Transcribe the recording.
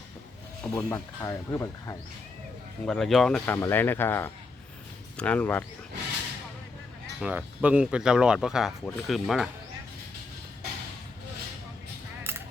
ตำบลบ้านค่ายอำเภอบ้านค่าย จังหวัดระยองนะคะมาแรงนะคะ งานวัด เบิ่งเป็นตลอดปะค่ะฝนครึมมาล่ะ